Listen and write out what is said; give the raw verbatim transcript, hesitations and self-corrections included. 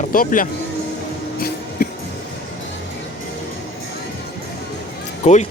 Картопля. Кульки.